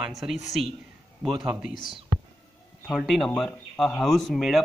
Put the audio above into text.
Answer is C, both of these. 30 number, a house made up.